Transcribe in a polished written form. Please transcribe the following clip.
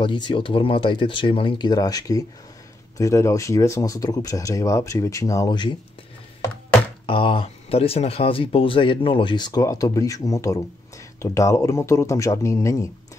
Chladící otvor má tady ty tři malinký drážky, takže to je další věc, ona se trochu přehřejvá při větší náloži. A tady se nachází pouze jedno ložisko, a to blíž u motoru. To dál od motoru tam žádný není.